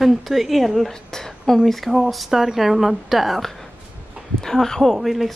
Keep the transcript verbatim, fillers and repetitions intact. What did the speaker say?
Eventuellt om vi ska ha städgrejerna där. Här har vi liksom.